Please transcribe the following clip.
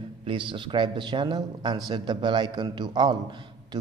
Please subscribe the channel and set the bell icon to all to